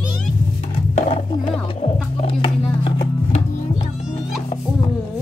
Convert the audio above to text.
No, takot yun sila. Hindi yan takot. Oo.